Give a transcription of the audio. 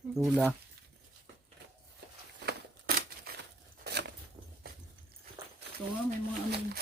Lula. Ito nga, may mga ano.